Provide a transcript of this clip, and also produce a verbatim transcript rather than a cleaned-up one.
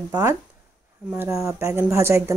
बाद हमारा बैंगन भाजा एकदम।